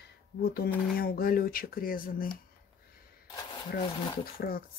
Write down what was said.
Вот он у меня уголечек резанный. Разные тут фракции.